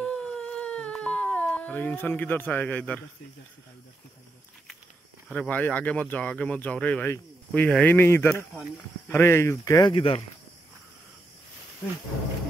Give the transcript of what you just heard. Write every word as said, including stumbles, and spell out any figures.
अरे इंसान किधर से आएगा इधर? अरे भाई आगे मत जाओ, आगे मत जाओ रे भाई, कोई है ही नहीं इधर। अरे गया किधर?